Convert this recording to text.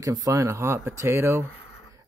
You can find a hot potato.